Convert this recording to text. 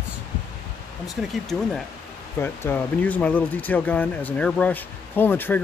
I'm just going to keep doing that. But I've been using my little detail gun as an airbrush, pulling the trigger.